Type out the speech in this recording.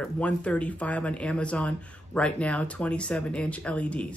$135 on Amazon right now, 27-inch LEDs.